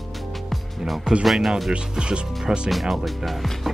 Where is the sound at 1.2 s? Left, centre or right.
Centre.